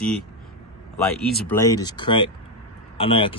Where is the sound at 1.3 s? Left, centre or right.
Centre.